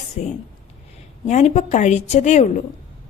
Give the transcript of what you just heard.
ഞാനിപ്പോൾ കഴിച്ചതേ ഉള്ളൂ.